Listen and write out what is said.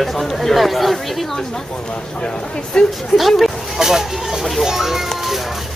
It's a really long muffin. Yeah. Okay, so How about somebody holds it? Yeah.